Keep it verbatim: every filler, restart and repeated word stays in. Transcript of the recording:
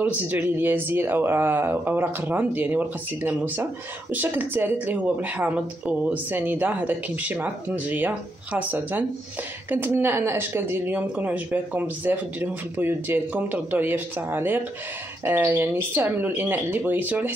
تزيدوا عليه اليازير أو أوراق الرند، يعني ورقة سيدنا موسى. والشكل الثالث اللي هو بالحامض والسنيده، هذا كيمشي مع الطنجيه خاصة. كنتمنى ان اشكال ديال اليوم يكونوا عجباكم بزاف وديروهم في البيوت ديالكم، تردوا عليا في التعاليق. آه يعني استعملوا الإناء اللي بغيتو على.